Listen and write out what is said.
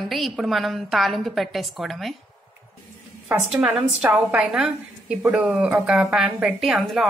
అంటే ఇప్పుడు మనం తాలింపు పెట్టేసుకోవడమే. ఫస్ట్ మనం స్టవ్ పైన ఇప్పుడు ఒక ప్యాన్ పెట్టి అందులో